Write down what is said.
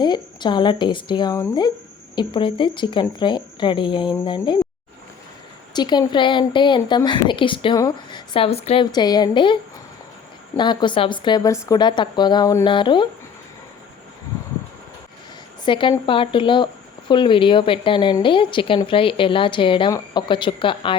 చాలా టేస్టీగా ఉంది. ఇప్పుడైతే chicken fry ready అయిందండి. చికెన్ ఫ్రై అంటే ఎంతమందికి ఇష్టమో సబ్స్క్రైబ్ చేయండి. నాకు సబ్స్క్రైబర్స్ కూడా తక్కువగా ఉన్నారు. సెకండ్ పార్ట్లో ఫుల్ వీడియో పెట్టానండి, చికెన్ ఫ్రై ఎలా చేయడం, ఒక చుక్క.